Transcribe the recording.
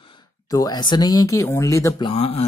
तो ऐसा नहीं है कि ओनली the